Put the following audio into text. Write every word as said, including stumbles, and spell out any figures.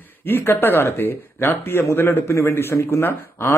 ഈ കട്ടകാലത്തെ രാഷ്ട്രീയ മുതലെടുപ്പിന് വേണ്ടി ശ്രമിക്കുന്ന.